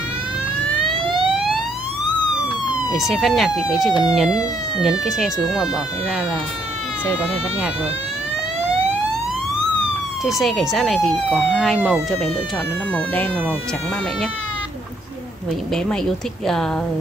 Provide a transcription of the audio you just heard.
Để xe phát nhạc thì bé chỉ cần nhấn cái xe xuống và bỏ tay ra là xe có thể phát nhạc rồi. Chiếc xe cảnh sát này thì có hai màu cho bé lựa chọn, đó là màu đen và màu trắng ba mẹ nhé. Với những bé mà yêu thích.